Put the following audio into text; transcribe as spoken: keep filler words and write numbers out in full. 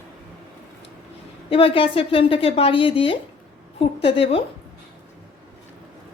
এবার গ্যাসের ফ্লেমটাকে বাড়িয়ে দিয়ে ফুটতে দেব।